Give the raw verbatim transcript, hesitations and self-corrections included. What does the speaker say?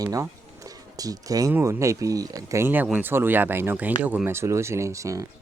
နော်ဒီ game ကိုနှိပ်ပြီး game လည်းဝင်ဆော့လို့ရပါတယ်နော်။ Game တော့ဝင်မယ်ဆိုလို့ရှိရင်ရှင်။